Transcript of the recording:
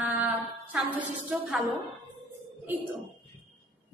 শান্তশিষ্ট, ভালো, এই তো।